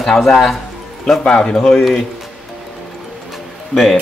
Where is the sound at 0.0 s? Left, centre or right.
Centre.